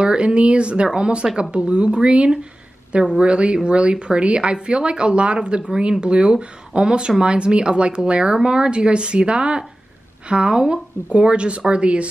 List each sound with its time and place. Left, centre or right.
0.0 s speech: right
3.2 s speech: right
10.5 s speech: right
11.1 s speech: right